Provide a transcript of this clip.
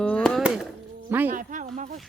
ย ไม่ ถ่ายภาพออกมาก็